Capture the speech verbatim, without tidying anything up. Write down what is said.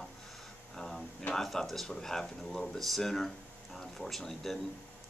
Um, you know, I thought this would have happened a little bit sooner. Unfortunately, it didn't.